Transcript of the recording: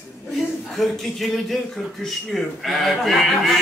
42'lidir, 43'lüyüm. Evet, büyük.